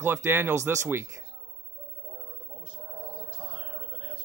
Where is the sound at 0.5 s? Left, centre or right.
Right.